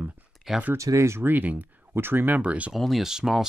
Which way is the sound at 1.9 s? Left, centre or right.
Right.